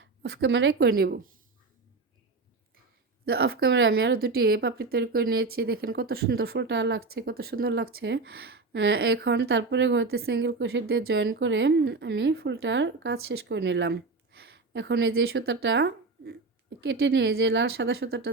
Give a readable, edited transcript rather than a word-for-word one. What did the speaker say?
Of ক্যামেরায় করে নেব। অফ ক্যামেরায় আমি আরও দুটি পাপড়ি তৈরি করে নিয়েছি। দেখেন কত সুন্দর ফুলটা লাগছে, কত সুন্দর লাগছে। এখন তারপরে ঘরেতে সিঙ্গেল ক্রোশেট দিয়ে জয়েন করে আমি ফুলটার কাজ শেষ করে নিলাম। এখন এই যে সুতাটা কেটে নিয়ে যে লাল সাদা সুতাটা।